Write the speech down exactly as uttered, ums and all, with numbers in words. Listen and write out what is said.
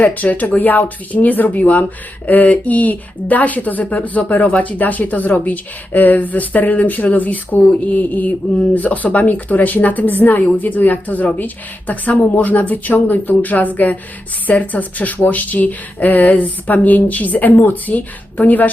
Rzeczy, czego ja oczywiście nie zrobiłam, i da się to zoperować i da się to zrobić w sterylnym środowisku i, i z osobami, które się na tym znają i wiedzą, jak to zrobić. Tak samo można wyciągnąć tą drzazgę z serca, z przeszłości, z pamięci, z emocji, ponieważ